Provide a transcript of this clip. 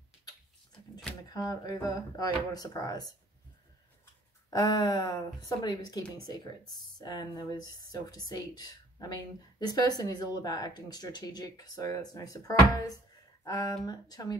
If I can turn the card over. Oh yeah, what a surprise. Somebody was keeping secrets and there was self-deceit. I mean, this person is all about acting strategic, so that's no surprise. Tell me.